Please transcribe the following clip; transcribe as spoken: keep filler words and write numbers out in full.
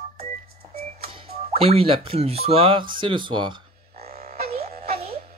Et oui, la prime du soir, c'est le soir.